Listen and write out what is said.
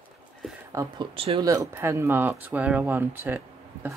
I'll put two little pen marks where I want it.